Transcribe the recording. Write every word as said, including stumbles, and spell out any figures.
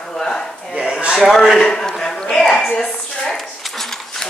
And Yay, Shari. I'm a member of the district.